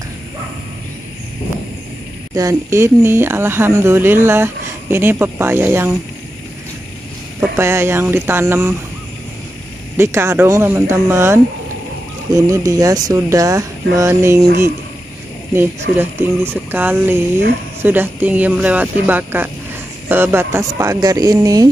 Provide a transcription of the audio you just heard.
Dan ini alhamdulillah, ini pepaya yang ditanam di karung teman-teman. Ini dia sudah meninggi. Nih, sudah tinggi sekali, sudah tinggi melewati batas pagar ini.